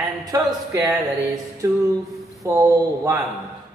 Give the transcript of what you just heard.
And 12 square, that is 241.